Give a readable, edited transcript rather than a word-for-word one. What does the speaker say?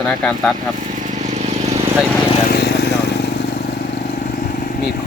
ณะการตัดครับ ใส่มีดแบบนี้ครับพี่น้อง มีด